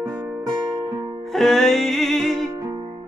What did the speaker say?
Hey.